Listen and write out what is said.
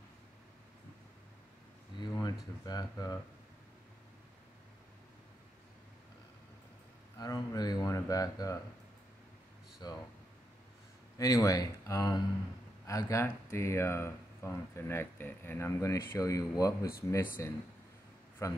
Do you want to back up? I don't really want to back up. So anyway, I got the phone connected, and I'm going to show you what was missing from